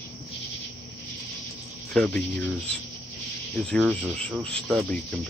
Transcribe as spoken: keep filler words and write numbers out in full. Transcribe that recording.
Cubby ears. His ears are so stubby compared.